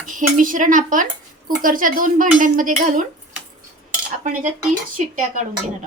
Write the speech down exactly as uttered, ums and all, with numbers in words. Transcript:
हे मिश्रण आपण कुकरच्या दोन भांड्यांमध्ये घालून आपण याच्यात तीन शिट्ट्या काढून घेणार आहोत.